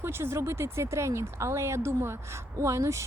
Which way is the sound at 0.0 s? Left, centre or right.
Right.